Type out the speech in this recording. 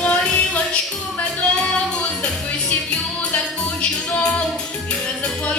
Горілочку медову, за твою сім'ю таку чудову, і за твою.